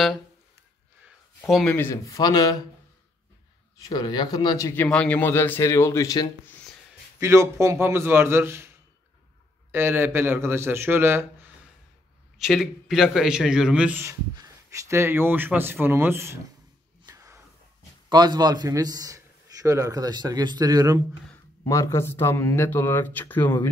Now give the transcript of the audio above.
Kombimizin fanı. Şöyle yakından çekeyim hangi model seri olduğu için. Bilo pompamız vardır. ERP'li arkadaşlar. Şöyle çelik plaka eşanjörümüz. İşte yoğuşma sifonumuz. Gaz valfimiz. Şöyle arkadaşlar gösteriyorum. Markası tam net olarak çıkıyor mu?